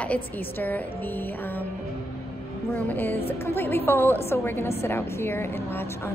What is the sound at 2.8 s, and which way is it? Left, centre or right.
A woman's voice, centre.